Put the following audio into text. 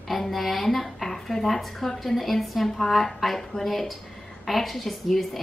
And then after that's cooked in the Instant Pot, I actually just use the